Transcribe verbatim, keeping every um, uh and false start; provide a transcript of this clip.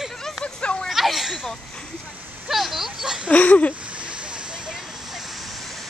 This must look so weird to these people. Oops.